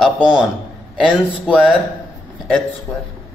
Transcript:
Upon n square h square.